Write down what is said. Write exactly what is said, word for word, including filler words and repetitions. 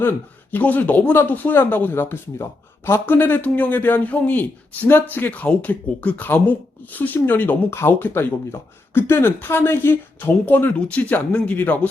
이것을 너무나도 후회한다고 대답했습니다. 박근혜 대통령에 대한 형이 지나치게 가혹했고 그 감옥 수십 년이 너무 가혹했다 이겁니다. 그때는 탄핵이 정권을 놓치지 않는 길이라고.